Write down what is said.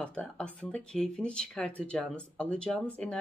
Hafta aslında keyfini çıkartacağınız, alacağınız enerji.